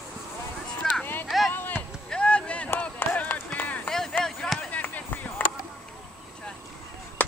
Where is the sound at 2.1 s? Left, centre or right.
Centre.